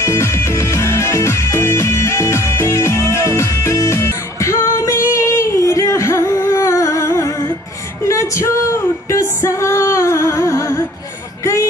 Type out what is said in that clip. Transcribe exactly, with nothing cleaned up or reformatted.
थामेर हात नछोटो साथ।